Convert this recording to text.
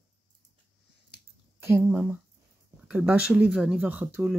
כן, מאמה. הכלבה שלי ואני והחתול.